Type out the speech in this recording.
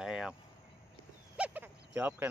Đây không? Chớp cái.